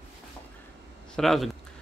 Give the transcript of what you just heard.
Сразу.